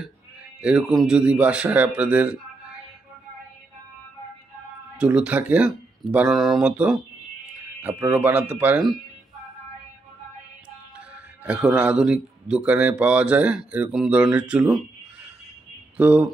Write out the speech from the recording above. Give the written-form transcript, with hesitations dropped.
এরকম যদি বাসায় আপনাদের চুলো থাকে বানানোর মতো, আপনারা বানাতে পারেন। এখন আধুনিক দোকানে পাওয়া যায় এরকম ধরনের চুলো। তো।